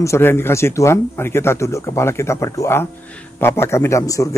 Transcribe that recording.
Saudara yang dikasihi Tuhan, mari kita tunduk kepala, kita berdoa. Bapa kami dalam surga.